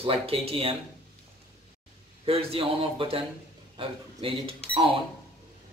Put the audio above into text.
Like KTM. Here's the on off button. I've made it on.